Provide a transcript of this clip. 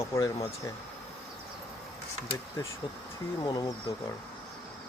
অপরের মাঝে। দেখতে সত্যি মনোমুগ্ধকর।